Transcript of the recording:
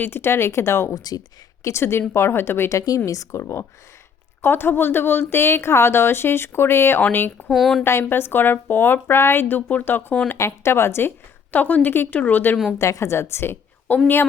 স্মৃতিটা রেখে দেওয়া উচিত। কিছুদিন পর হয়তো এটাকেই মিস করব। কথা বলতে বলতে খাওয়া দাওয়া শেষ করে অনেকক্ষণ টাইম পাস করার পর প্রায় দুপুর তখন 1টা বাজে, তখন দিকে একটু রোদের মুখ দেখা যাচ্ছে। অমনি।